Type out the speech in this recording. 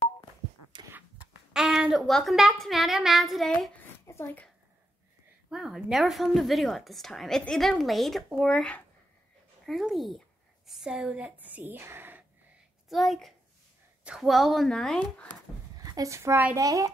And welcome back to Maddie on Mad today. It's like, wow, I've never filmed a video at this time. It's either late or early. So let's see. It's like 12:09. It's Friday.